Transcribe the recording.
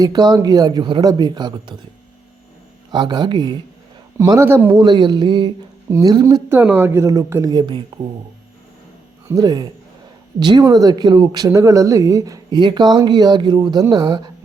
ಏಕಾಂಗಿಯಾಗಿ ಹೊರಡಬೇಕಾಗುತ್ತದೆ. ಹಾಗಾಗಿ ಮನದ ಮೂಲೆಯಲ್ಲಿ ನಿರ್ಮಿತನಾಗಿರಲು ಕಲಿಯಬೇಕು. ಅಂದರೆ ಜೀವನದ ಕೆಲವು ಕ್ಷಣಗಳಲ್ಲಿ ಏಕಾಂಗಿಯಾಗಿರುವುದನ್ನು.